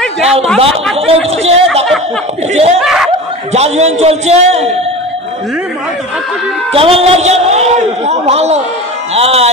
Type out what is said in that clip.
Judgement চলছে। কেমন লাগছে? ভালো। হ্যাঁ।